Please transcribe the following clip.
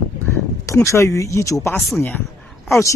通车于1984年。二期。